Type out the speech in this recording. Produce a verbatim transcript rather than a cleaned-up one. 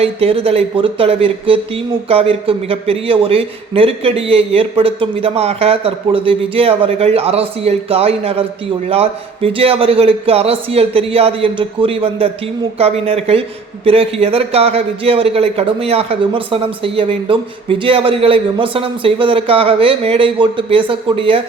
தேர்தலை பொறுத்தளவிற்கு திமுகவிற்கு மிகப்பெரிய ஒரு நெருக்கடியை ஏற்படுத்தும் விதமாக தற்பொழுது விஜய் அவர்கள் அரசியல் காய் நகர்த்தியுள்ளார். விஜய் அவர்களுக்கு அரசியல் தெரியாது என்று கூறி வந்த திமுகவினர்கள் பிறகு எதற்காக விஜய் அவர்களை கடுமையாக விமர்சனம் செய்ய வேண்டும்? விஜய் அவர்களை விமர்சனம் செய்வதற்காகவே மேடை போட்டு பேசக்கூடிய